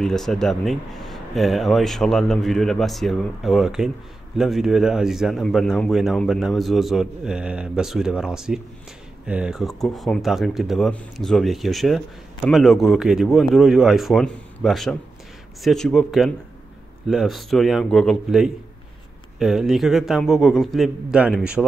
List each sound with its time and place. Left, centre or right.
0.0 s speech: centre